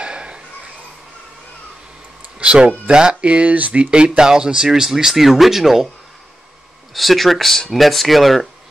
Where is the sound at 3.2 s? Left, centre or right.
Right.